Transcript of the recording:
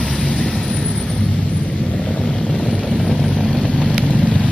(no speech)